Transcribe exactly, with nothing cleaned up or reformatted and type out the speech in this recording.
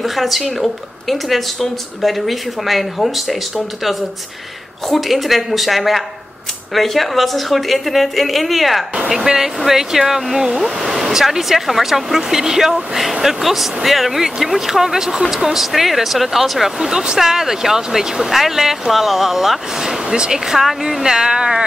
We gaan het zien. Op internet stond bij de review van mijn homestay stond er dat het goed internet moest zijn. Maar ja, weet je, wat is goed internet in India? Ik ben even een beetje moe. Je zou het niet zeggen, maar zo'n proefvideo, dat kost, ja, dan moet je, je moet je gewoon best wel goed concentreren. Zodat alles er wel goed op staat, dat je alles een beetje goed uitlegt, la la la la. Dus ik ga nu naar